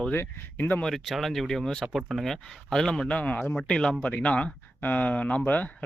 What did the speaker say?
இந்த மாதிரி challenge video வந்து சப்போர்ட் பண்ணுங்கள். அது மட்டும் இல்லாமல் பார்த்தீங்கன்னா நம்ம.